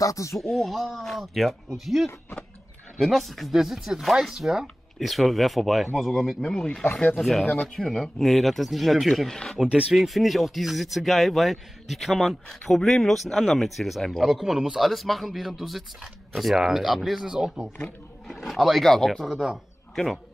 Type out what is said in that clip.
Dachtest du, oha. Ja. Und hier, wenn der Sitz jetzt weiß wäre. Wäre vorbei. Guck mal, sogar mit Memory. Ach, der hat das ja nicht an der Tür, ne? Nee, das ist nicht an der Tür. Stimmt. Und deswegen finde ich auch diese Sitze geil, weil die kann man problemlos in anderen Mercedes einbauen. Aber guck mal, du musst alles machen, während du sitzt. Das mit Ablesen ist auch doof, ne? Aber egal, Hauptsache da. Genau.